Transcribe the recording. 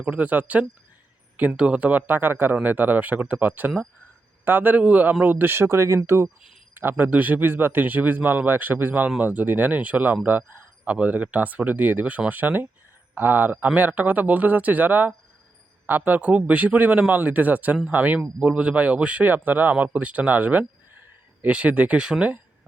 করতে চাচ্ছেন কিন্তু হয়তোবা টাকার কারণে তারা ব্যবসা করতে পারছেন না, তাদের আমরা উদ্দেশ্য করে কিন্তু আপনার 200 পিস বা 300 পিস মাল বা 100 পিস মাল যদি নেন, ইনশাল্লাহ আমরা আপনাদেরকে ট্রান্সপোর্টে দিয়ে দেবো, সমস্যা নেই। আর আমি আরেকটা কথা বলতে চাচ্ছি, যারা আপনার খুব বেশি পরিমাণে মাল নিতে চাচ্ছেন, আমি বলবো যে ভাই অবশ্যই আপনারা আমার প্রতিষ্ঠানে আসবেন, এসে দেখে শুনে।